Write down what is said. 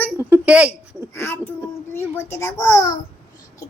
এই। আর তুমি বলতে থাকো।